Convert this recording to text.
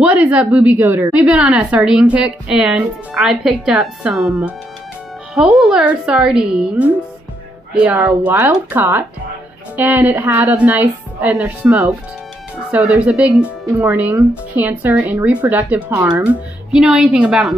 What is up, Booby Goater? We've been on a sardine kick and I picked up some polar sardines. They are wild caught and it had a nice, and they're smoked. So there's a big warning, cancer and reproductive harm. If you know anything about